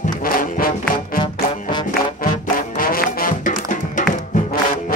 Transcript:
(no speech)